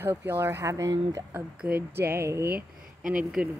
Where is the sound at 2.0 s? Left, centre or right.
Right.